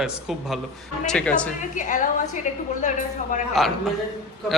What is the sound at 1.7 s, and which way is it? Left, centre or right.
A woman's voice, left.